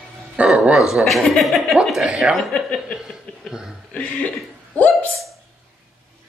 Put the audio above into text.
Oh, it was. Oh, what the hell? Whoops.